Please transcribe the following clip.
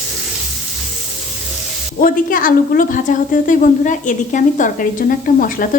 ওদিকে আলুগুলো ভাজা হতে হতেই বন্ধুরা এদিকে আমি তরকারির জন্য একটা মশলা।